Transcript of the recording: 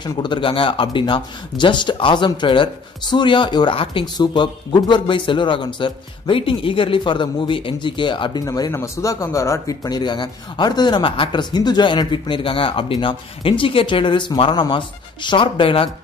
கொடுத்திருக்காங்க அப்படின்னா, just awesome trailer, Suriya your acting super, good work by Selvaraghavan sir, waiting eagerly for the movie NGK அப்படின்ற மாதிரி நம்ம Sudha Kongara tweet பண்ணியிருக்காங்க. அடுத்தது நம்ம ஆக்ட்ரஸ் ஹிந்துஜா என்ன ட்வீட் பண்ணியிருக்காங்க அப்படின்னா, NGK trailer is மரணமாஸ், sharp dialogue.